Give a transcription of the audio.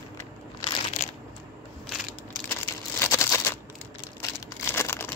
(no speech)